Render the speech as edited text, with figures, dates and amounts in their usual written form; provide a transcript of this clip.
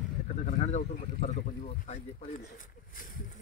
गणगाणे जाऊ तो परत कोनी वो, काई देख पड़ी।